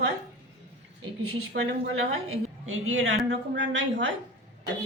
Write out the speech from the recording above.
হয়, একে শীষ পালং বলা হয়। এই দিয়ে নানান রকম রান্নাই হয়।